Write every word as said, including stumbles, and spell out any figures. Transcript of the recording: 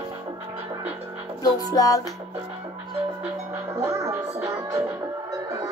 Blue flag. Wow,